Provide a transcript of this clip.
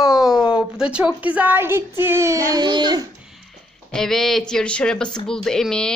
Bu da çok güzel gitti. Ben buldum. Evet, yarış arabası buldu Emir.